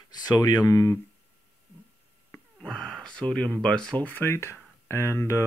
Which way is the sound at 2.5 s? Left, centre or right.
Centre.